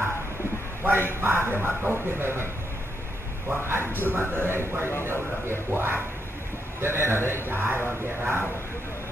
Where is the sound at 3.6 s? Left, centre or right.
Right.